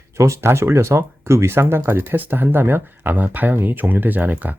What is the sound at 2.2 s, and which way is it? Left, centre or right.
Speech, right.